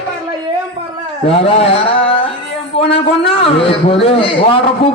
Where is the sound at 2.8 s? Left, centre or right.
Left.